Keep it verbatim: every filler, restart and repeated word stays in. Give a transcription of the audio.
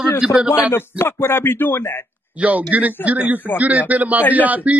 You been to my Why the fuck would I be doing that? Yo, you didn't you didn't used to, you didn't been to my V I P.